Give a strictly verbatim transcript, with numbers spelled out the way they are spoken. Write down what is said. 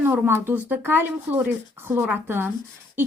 Normal duzdur. Kalium xloratın.